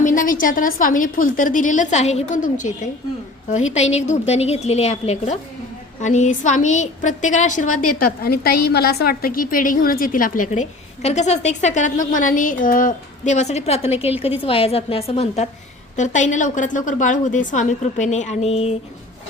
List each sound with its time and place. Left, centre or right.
0.0 s a woman's voice: left
8.4 s a woman's voice: left